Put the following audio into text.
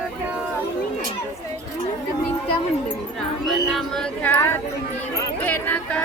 राम नाम घ्या तुम्ही, उभे नका.